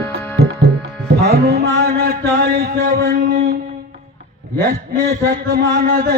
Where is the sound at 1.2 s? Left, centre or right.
Right.